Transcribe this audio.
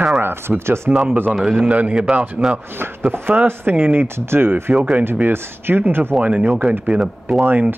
Carafes with just numbers on it. They didn't know anything about it. Now, the first thing you need to do if you're going to be a student of wine and you're going to be in a blind